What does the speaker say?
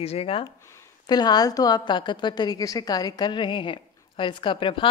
कीजिएगा। फिलहाल तो आप ताकतवर तरीके से कार्य कर रहे हैं और इसका प्रभाव।